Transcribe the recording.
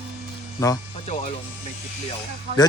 เนาะ พ่อโจเอาลงในคลิปเรียว เดี๋ยว